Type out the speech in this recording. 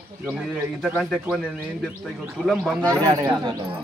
ఇక మీరు ఇంతకంటే ఎక్కువ నేను ఏం చెప్తా, ఇక తులం బంగారం.